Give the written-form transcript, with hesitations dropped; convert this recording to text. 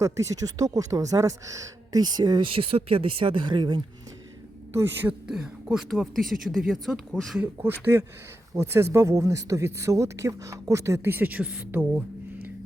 1100 коштував, зараз 650 гривень. Той, що коштував 1900, коштує, оце з бавовни 100%, коштує 1100.